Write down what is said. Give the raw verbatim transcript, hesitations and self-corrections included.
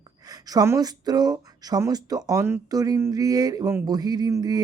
সমস্ত সমস্ত অন্তরিন্দ্রিয়ের এবং বহিরিন্দ্রিয়ের।